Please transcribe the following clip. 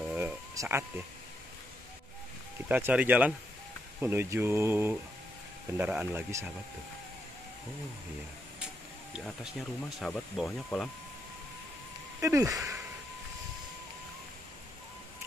Saat ya. Kita cari jalan menuju kendaraan lagi sahabat tuh. Oh iya. Di atasnya rumah sahabat, bawahnya kolam. Aduh.